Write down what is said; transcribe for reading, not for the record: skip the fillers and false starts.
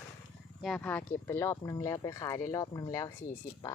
ย่าพาเก็บไปรอบนึงแล้วไปขายได้รอบนึงแล้ว40 บาท